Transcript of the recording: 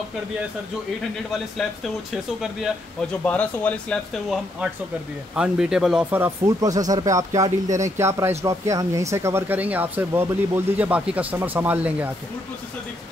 कर दिया है सर। जो 800 वाले स्लैब्स थे वो 600 कर दिया है और जो 1200 वाले स्लैब्स थे वो हम 800 कर दिए। Unbeatable offer. अब फूड प्रोसेसर पे आप क्या डील दे रहे हैं, क्या प्राइस ड्रॉप किया, हम यहीं से कवर करेंगे। आपसे वर्बली बोल दीजिए, बाकी कस्टमर संभाल लेंगे आके। फूड प्रोसेसर देख।